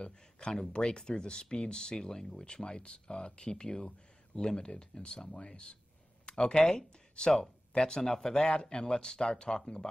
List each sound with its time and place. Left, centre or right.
0.0 s speech: left